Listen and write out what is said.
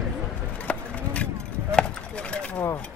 Oh.